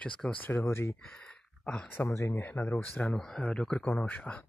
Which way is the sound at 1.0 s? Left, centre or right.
Centre.